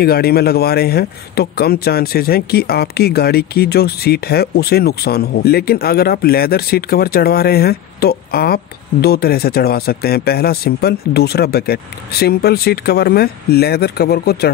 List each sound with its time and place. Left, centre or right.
0.0 s speech: left